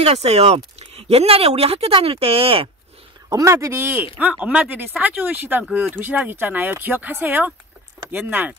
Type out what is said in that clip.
갔어요. 옛날에 우리 학교 다닐 때 엄마들이 싸주시던 그 도시락 있잖아요. 기억하세요? 옛날.